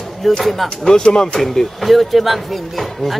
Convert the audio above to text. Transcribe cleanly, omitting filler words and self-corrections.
Logement. Logement fende. Logement fende.